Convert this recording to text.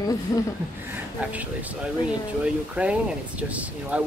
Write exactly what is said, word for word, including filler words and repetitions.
Actually, so I really enjoy Ukraine, and it's just you know I.